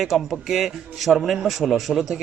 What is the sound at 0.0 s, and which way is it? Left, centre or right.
A man's voice, centre.